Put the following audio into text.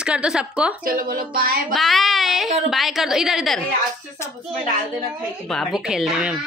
कर दो सबको। चलो बोलो bye. Bye bye कर दो। इधर इधर। आज से सब उसमें डाल देना थैली। बाबू खेलने में।